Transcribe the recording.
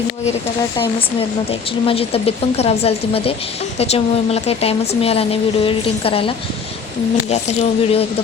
वगैरे करायला टाईमच मिळत नव्हता. ॲक्च्युली माझी तब्येत पण खराब झाली होती मध्ये, त्याच्यामुळे मला काही टाईमच मिळाला नाही व्हिडिओ एडिटिंग करायला. म्हणजे आता जेव्हा व्हिडिओ एकदा.